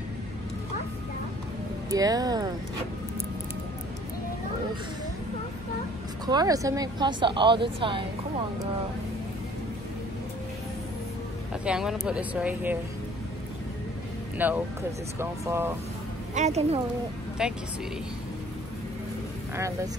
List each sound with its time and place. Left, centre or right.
1.9 s a woman's voice: centre
6.2 s a woman's voice: centre
11.6 s speech: centre
14.4 s a woman's voice: centre
16.3 s a woman's voice: right
17.4 s speech: centre